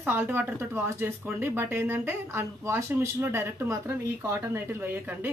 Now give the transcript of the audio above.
Salt water తోటి wash చేసుకోండి. But ఏంటంటే వాషింగ్ మిషన్ లో డైరెక్ట్ మాత్రం ఈ కాటన్ నైటీలు వేయకండి.